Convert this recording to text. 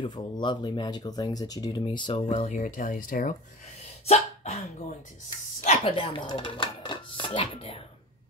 Beautiful, lovely, magical things that you do to me so well here at Taliah's Tarot. So, I'm going to slap it down the holy water. Slap it down.